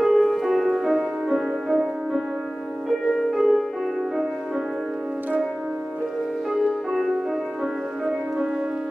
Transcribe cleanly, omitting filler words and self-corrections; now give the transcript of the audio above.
(no speech)